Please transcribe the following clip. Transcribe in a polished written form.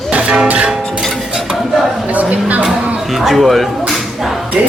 맛있겠다. 비주얼.